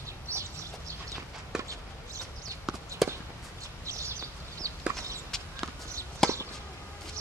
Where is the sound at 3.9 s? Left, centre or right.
Right.